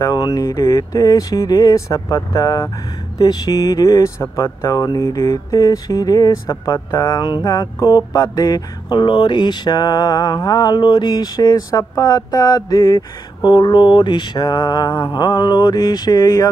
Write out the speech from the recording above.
Onire te shire zapata, te shire zapata, onire te shire zapata, ngakopade olorisha, alorishe zapata de olorisha, alorishe.